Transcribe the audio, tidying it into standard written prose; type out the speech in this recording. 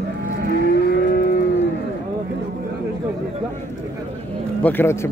بكرة.